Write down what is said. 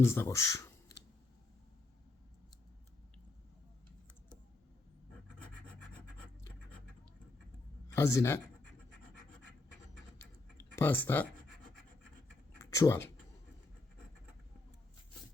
Da boş. Hazine, pasta, çuval.